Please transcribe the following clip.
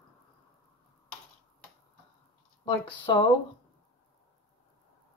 Like so.